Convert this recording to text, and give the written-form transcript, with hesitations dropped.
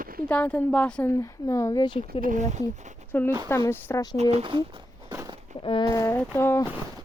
I tamten basen, no wiecie, który to taki, co lód tam jest strasznie wielki. To.